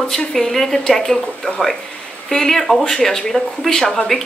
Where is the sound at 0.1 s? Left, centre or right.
Centre.